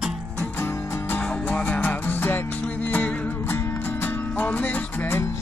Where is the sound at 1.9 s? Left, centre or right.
Left.